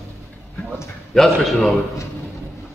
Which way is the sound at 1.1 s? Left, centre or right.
Centre.